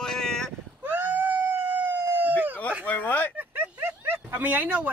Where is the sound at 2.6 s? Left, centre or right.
Left.